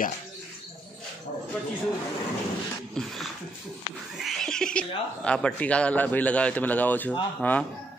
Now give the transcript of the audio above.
આ પટ્ટી કા ભાઈ લગાવે, તમે લગાવો છો? હા.